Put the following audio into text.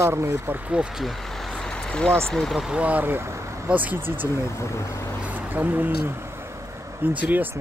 Шикарные парковки, классные тротуары, восхитительные дворы. Кому интересно.